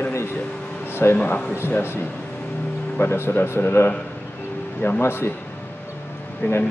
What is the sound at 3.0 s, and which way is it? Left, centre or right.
A man's voice, left.